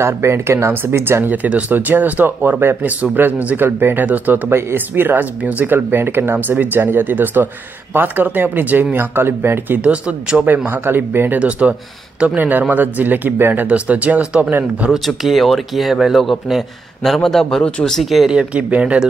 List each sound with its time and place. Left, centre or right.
0.0 s speech: right
1.2 s speech: right
4.5 s speech: right
4.7 s speech: right
9.8 s speech: right
10.4 s speech: right
11.3 s speech: right
13.7 s speech: right
14.9 s speech: centre
18.3 s speech: right